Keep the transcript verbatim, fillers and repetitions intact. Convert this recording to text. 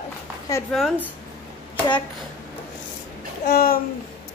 Headphones, check. Um.